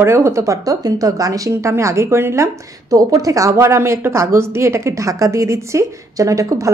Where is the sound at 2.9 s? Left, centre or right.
Right.